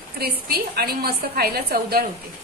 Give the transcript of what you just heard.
Crispy आणि मस्त खायला चवदार होते.